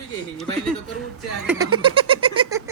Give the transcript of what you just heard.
એ ભાઈને તો કરવું જ છે.